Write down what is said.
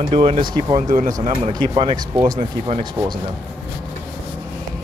Doing this, keep on doing this, and I'm gonna keep on exposing them, keep on exposing them.